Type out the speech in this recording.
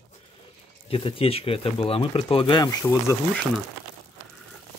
Где-то течка это была. Мы предполагаем, что вот заглушено.